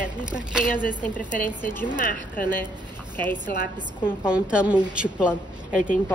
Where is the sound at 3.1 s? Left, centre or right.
Centre.